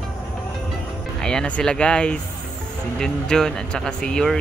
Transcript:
Ayan na sila guys. Si Junjun at saka si Yuri.